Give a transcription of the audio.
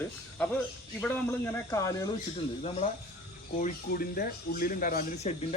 അപ്പോൾ ഇവിടെ നമ്മളിങ്ങനെ കാലുകൾ വെച്ചിട്ടുണ്ട്. ഇത് നമ്മളെ കോഴിക്കൂടിന്റെ ഉള്ളിലുണ്ടായിരുന്ന അതിന് ഷെഡിന്റെ.